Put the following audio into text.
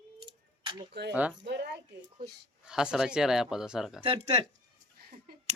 मग काय? हा? बरं आहे की खुश. हसरा चेहरा आहे आपाचा सारखा. तर तर.